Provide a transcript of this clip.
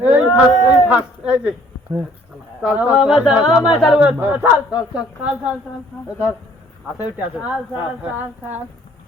এই ফার্স্ট, এই ফার্স্ট, এই যে। চল চল চল চল চল চল চল চল। ধর। আছে, উঠে আছে। চল চল চল চল।